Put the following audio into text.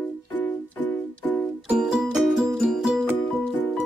(no speech)